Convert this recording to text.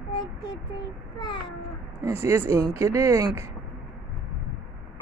This is Inky Dink.